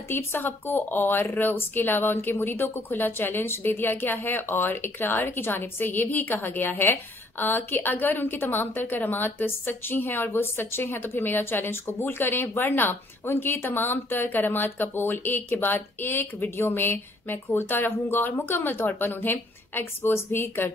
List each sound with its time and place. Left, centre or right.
0.1 s speech: left